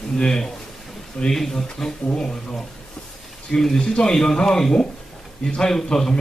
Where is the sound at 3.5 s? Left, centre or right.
Left.